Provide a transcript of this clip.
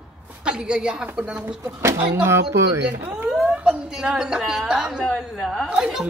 Kaligayahan ko na ng gusto. Ay, Oo nga po eh. Pag hindi ko nakita. Lola. Ay, naku.